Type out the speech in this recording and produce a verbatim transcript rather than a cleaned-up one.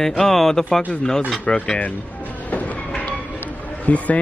Oh, the fox's nose is broken. He's saying.